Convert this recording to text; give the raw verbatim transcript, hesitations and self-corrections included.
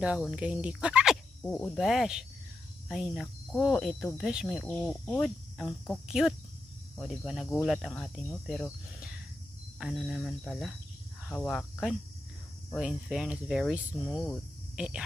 Dahon kaya hindi ko. Ay! Uod, besh. Ay nako, ito besh, may uod. Ang cute. O, di ba nagulat ang ating mo, pero ano naman pala, hawakan. O, in fairness, very smooth. Eh,